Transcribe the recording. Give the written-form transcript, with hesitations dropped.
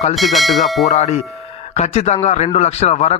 కలిసికట్టుగా పోరాడి ఖచ్చితంగా 2 లక్షల వరకు.